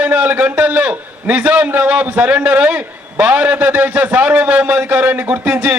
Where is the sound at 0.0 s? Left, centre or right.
Centre.